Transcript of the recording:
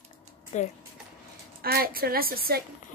There. Alright, so that's the second.